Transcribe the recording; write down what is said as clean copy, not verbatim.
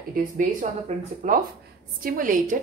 It is based on the principle of stimulated